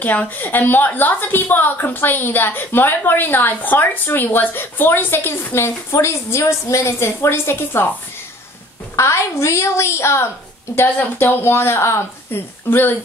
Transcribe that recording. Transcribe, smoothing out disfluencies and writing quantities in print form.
Account, and lots of people are complaining that Mario Party 9 Part 3 was 40 seconds, 40 minutes and 40 seconds long. I really don't want to really.